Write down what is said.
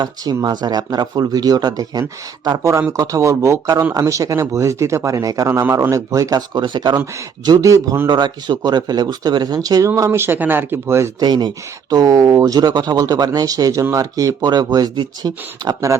যাচ্ছি মাজারে। আপনারা ফুল ভিডিওটা দেখেন, তারপর আমি কথা বলবো। কারণ আমি সেখানে ভয়েস দিতে পারি নাই, কারণ আমার অনেক ভয় কাজ করেছে, কারণ যদি ভণ্ডরা কিছু করে ফেলে, বুঝতে পেরেছেন, সেই জন্য আমি সেখানে আর কি ভয়েস দেই নাই। তো জোরে কথা বলতে পারি নাই, সেই জন্য আর কি পরে ভয়েস দিচ্ছি। আপনারা।